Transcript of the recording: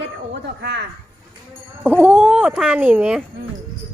โอ้เถอะค่ะ โอ้ท่านี่แหม อืม